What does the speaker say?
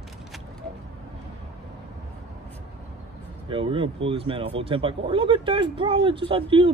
Yo, we're gonna pull this man a whole 10 pack. Oh, look at this, bro. It's just a deal.